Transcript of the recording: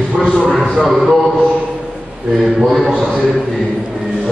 Esfuerzo organizado de todos podemos hacer que